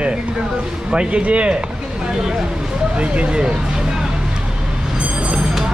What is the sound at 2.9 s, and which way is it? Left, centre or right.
Speech, right.